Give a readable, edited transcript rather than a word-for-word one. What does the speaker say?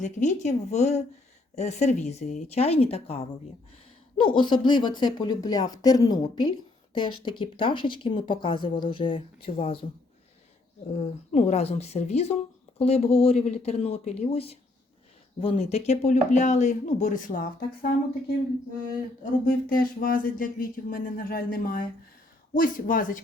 Для квітів в сервізи, чайні та кавові. Ну, особливо це полюбляв Тернопіль, теж такі пташечки, ми показували вже цю вазу, ну, разом з сервізом, коли обговорювали Тернопіль. І ось вони таке полюбляли. Ну, Борислав так само таке робив теж вази для квітів, в мене, на жаль, немає. Ось вазочка.